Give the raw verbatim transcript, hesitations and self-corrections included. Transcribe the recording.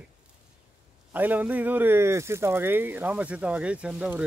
அதில் வந்து இது ஒரு சீத்தா வகை, ராம சீத்தா வகையை சேர்ந்த ஒரு.